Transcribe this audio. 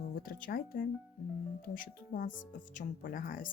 Витрачайте, тому що тут баланс в чому полягає?